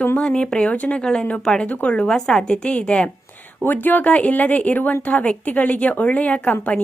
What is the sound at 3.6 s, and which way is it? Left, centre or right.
Speech, left.